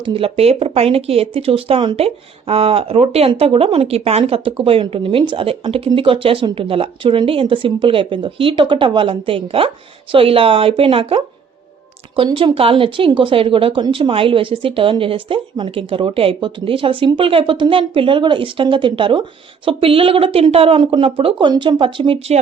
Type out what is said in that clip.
ఇలా పేపర్ పైనకి ఎత్తి చూస్తూ ఉంటే ఆ రోటీ అంతా కూడా మనకి ప్యాన్కి అతుక్కుపోయి ఉంటుంది. మీన్స్ అదే అంటే కిందికి వచ్చేసి ఉంటుంది. అలా చూడండి ఎంత సింపుల్గా అయిపోయిందో. హీట్ ఒకటి అవ్వాలి అంతే ఇంకా. సో ఇలా అయిపోయినాక కొంచెం కాలనిచ్చి ఇంకో సైడ్ కూడా కొంచెం ఆయిల్ వేసేసి టర్న్ చేసేస్తే మనకి ఇంకా రోటీ అయిపోతుంది. చాలా సింపుల్గా అయిపోతుంది అండ్ పిల్లలు కూడా ఇష్టంగా తింటారు. సో పిల్లలు కూడా తింటారు అనుకున్నప్పుడు కొంచెం పచ్చిమిర్చి.